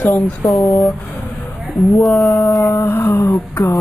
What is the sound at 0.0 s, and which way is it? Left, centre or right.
Speech, left.